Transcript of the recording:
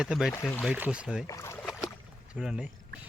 అయితే బయటకు వస్తుంది చూడండి.